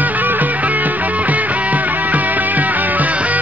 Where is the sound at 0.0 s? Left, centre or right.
Right.